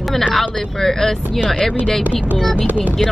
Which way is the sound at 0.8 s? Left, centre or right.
Centre.